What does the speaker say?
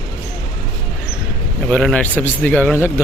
এবারে night service দিকে আগানো যাক।